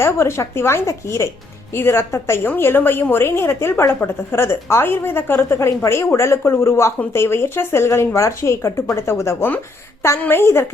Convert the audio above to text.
ஒரு சக்தி வாய்ந்த கீரை. இது ரத்தத்தையும் எலும்பையும் ஒரே நேரத்தில் பலப்படுத்துகிறது. ஆயுர்வேத கருத்துக்களின்படி உடலுக்குள் உருவாகும் தேவையற்ற செல்களின் வளர்ச்சியை கட்டுப்படுத்த உதவும் தன்மை இதற்கு.